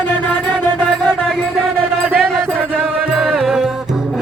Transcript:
नाण्यानं दागदागिन्यानं राधेला सजवलं.